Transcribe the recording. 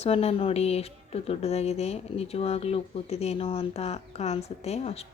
ಬಸವಣ್ಣ ನೋಡಿ ಎಷ್ಟು ದೊಡ್ಡದಾಗಿದೆ, ನಿಜವಾಗ್ಲೂ ಕೂತಿದೇನೋ ಅಂತ ಕಾಣಿಸುತ್ತೆ. ಅಷ್ಟು.